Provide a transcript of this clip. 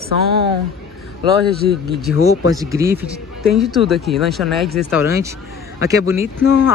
Som, lojas de roupas, de grife, tem de tudo aqui. Lanchonetes, restaurante. Aqui é bonito.